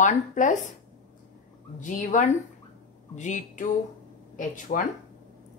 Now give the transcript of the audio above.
1 plus G1 G2 H1.